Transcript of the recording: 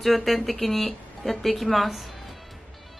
重点的にやっていきます。